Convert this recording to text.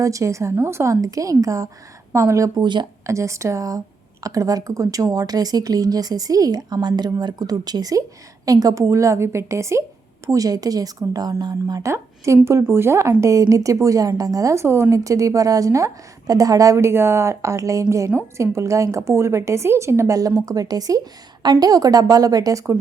చేశాను. సో అందుకే ఇంకా మామూలుగా పూజ జస్ట్ అక్కడ వరకు కొంచెం వాటర్ వేసి క్లీన్ చేసేసి ఆ మందిరం వరకు తుడిచేసి ఇంకా పువ్వులు అవి పెట్టేసి పూజ అయితే చేసుకుంటా ఉన్నాను అనమాట. సింపుల్ పూజ అంటే నిత్య పూజ అంటాం కదా, సో నిత్య దీపారాధన పెద్ద హడావిడిగా అట్లా ఏం చేయను. సింపుల్గా ఇంకా పువ్వులు పెట్టేసి చిన్న బెల్లం ముక్క పెట్టేసి అంటే ఒక డబ్బాలో పెట్టేసుకుంటాను.